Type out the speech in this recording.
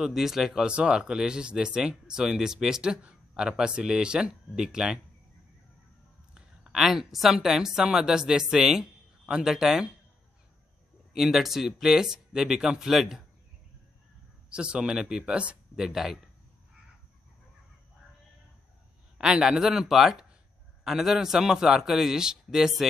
So these like also archaeologists they say, so in this past Harappa civilization declined. And sometimes some others they say on the time in that place they become flood. So many peoples they died. And another part, another some of the archaeologists they say.